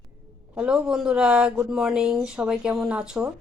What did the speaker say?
Hello বন্ধুরা, good morning. সবাই কেমন আছো?